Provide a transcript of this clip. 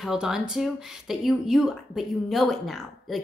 Held on to that but you know it now.